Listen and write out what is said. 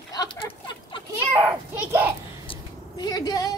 Here, take it. Here, Dad.